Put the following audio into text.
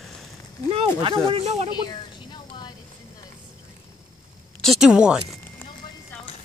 No, I don't want to know. I don't want. You know what? It's in the stream. Just do one. Nobody's out.